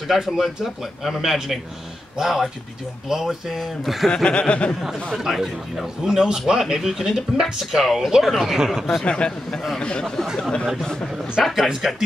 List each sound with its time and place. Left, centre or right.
0.1 s a man's voice: centre
4.1 s chuckle: left
5.1 s a man's voice: centre
8.5 s a man's voice: centre
9.0 s chuckle: left
11.4 s speech: centre